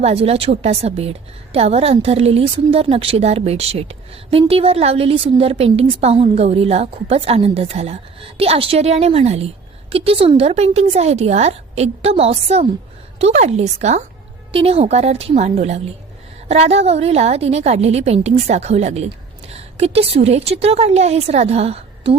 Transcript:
बाजूला छोटासा बेड, त्यावर अंथरलेली सुंदर नक्षीदार बेडशीट, भिंतीवर लावलेली सुंदर पेंटिंग्स पाहून गौरीला खूपच आनंद झाला. ती आश्चर्याने म्हणाली, "किती सुंदर पेंटिंग्स आहेत यार, एकदम ऑसम. तू काढलीस का?" तिने होकारार्थी मान डोलावली. राधा गौरीला तिने काढलेली पेंटिंग्स दाखवू लागली. "किती सुरेख चित्र काढले आहेस राधा तू.